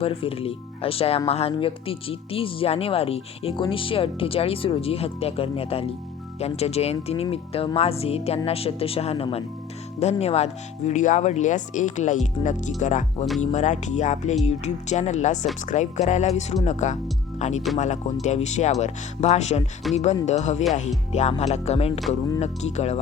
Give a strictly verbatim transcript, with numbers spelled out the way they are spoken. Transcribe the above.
फिरले. अशा या महान व्यक्तीची तीस जानेवारी एकोणीसशे अठ्ठेचाळीस रोजी हत्या करण्यात आली. त्यांच्या जयंतीनिमित्त माझे त्यांना शतशः नमन. धन्यवाद. व्हिडिओ आवडल्यास एक लाईक नक्की करा व मी मराठी या आपल्या यूट्यूब चॅनलला सबस्क्राईब करायला विसरू नका. आणि तुम्हाला कोणत्या विषयावर भाषण, निबंध हवे आहे ते आम्हाला कमेंट करून नक्की कळवा.